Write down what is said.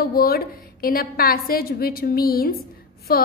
Word in a passage which means.